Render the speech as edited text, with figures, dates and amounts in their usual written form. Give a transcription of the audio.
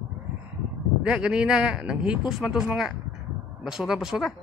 Diha ganina nga nanghipos man to sa mga basura-basura.